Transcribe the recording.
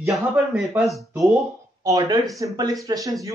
यहां पर मेरे पास दो ordered simple expressions.